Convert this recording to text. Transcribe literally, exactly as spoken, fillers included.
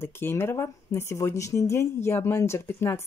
Кемерово. На сегодняшний день я менеджер пятнадцать.